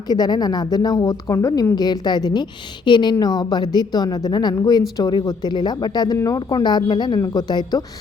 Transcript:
ಹಾಕಿದ್ದಾರೆ. ನಾನು ಅದನ್ನು ಓದ್ಕೊಂಡು ನಿಮ್ಗೆ ಹೇಳ್ತಾ ಇದ್ದೀನಿ ಏನೇನು ಬರೆದಿತ್ತು ಅನ್ನೋದನ್ನು. ನನಗೂ ಏನು ಸ್ಟೋರಿ ಗೊತ್ತಿರಲಿಲ್ಲ, ಬಟ್ ಅದನ್ನು ನೋಡ್ಕೊಂಡಾದಮೇಲೆ ನನಗೆ ಗೊತ್ತಾಯಿತು.